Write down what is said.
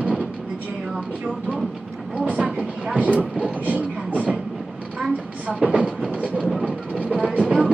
The JR Kyoto, Osaka Higashi, Shinkansen, and subway lines. There is no